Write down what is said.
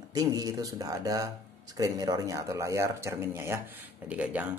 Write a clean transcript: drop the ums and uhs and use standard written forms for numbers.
tinggi itu sudah ada screen mirrornya atau layar cerminnya ya. Jadi jangan